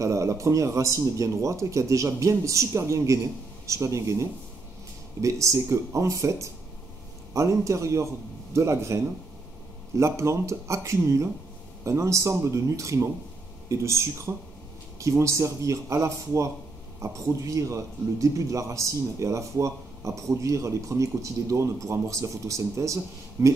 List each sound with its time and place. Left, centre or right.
0.0 s a man's voice: right